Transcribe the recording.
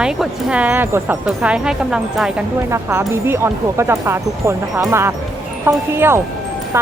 ค์กดแชร์ กด Subscribe ให้กำลังใจกันด้วยนะคะ BB on Tour ก็จะพาทุกคนนะคะมาท่องเที่ยว